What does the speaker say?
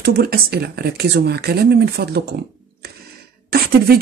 اكتبوا الأسئلة، ركزوا مع كلامي من فضلكم. تحت الفيديو.